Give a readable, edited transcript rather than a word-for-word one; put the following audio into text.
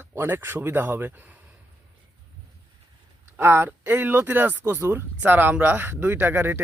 অনেক সুবিধা হবে। আর এই লতিরাজ কচুর চারা আমরা 2 টাকা রেটে।